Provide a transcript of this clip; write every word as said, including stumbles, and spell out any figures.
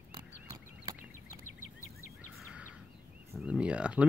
Let me uh, let me.